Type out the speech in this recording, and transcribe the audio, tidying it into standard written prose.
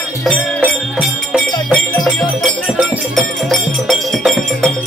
கைலாயோ தன்னை நாடி.